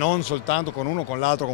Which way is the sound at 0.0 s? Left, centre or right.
Left.